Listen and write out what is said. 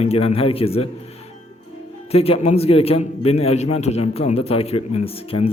Gelen herkese. Tek yapmanız gereken beni Ercüment Hocam kanalında takip etmeniz. Kendinize